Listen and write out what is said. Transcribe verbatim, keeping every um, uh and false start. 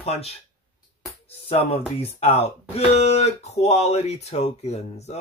punch some of these out. Good quality tokens.